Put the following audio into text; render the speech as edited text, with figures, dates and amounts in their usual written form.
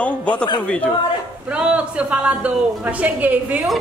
Então, volta pro vídeo. Bora. Pronto, seu falador. Já cheguei, viu?